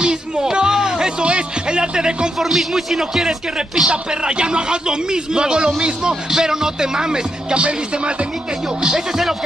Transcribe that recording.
Mismo. ¡No! Eso es el arte de conformismo y si no quieres que repita, perra, ya no hagas lo mismo. No hago lo mismo, pero no te mames, que aprendiste más de mí que yo. Ese es el objetivo.